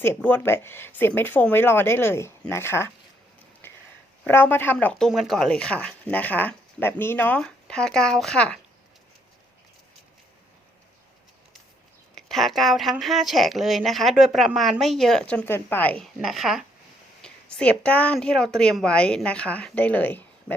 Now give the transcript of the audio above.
สียบลวดไว้เสียบเม็ดโฟมไว้รอได้เลยนะคะ เรามาทำดอกตูมกันก่อนเลยค่ะนะคะ แบบนี้เนาะทากาวค่ะ ทากาวทั้ง 5 แฉกเลยนะคะ โดยประมาณไม่เยอะจนเกินไปนะคะ เสียบก้านที่เราเตรียมไว้นะคะ ได้เลยแบบ